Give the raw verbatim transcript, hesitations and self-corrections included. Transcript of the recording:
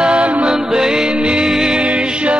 ܡܢ بينيشا.